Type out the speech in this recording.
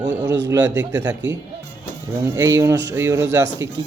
ওরসগুলো দেখতে থাকি। এবং এই ওরসে আজকে কী